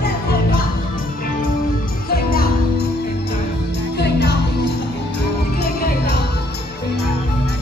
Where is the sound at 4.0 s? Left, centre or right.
Left.